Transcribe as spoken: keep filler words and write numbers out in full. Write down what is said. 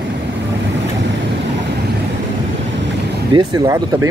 Desse lado também.